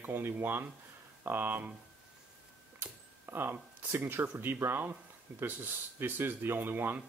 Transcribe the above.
Only one signature for Dee Brown. This is the only one.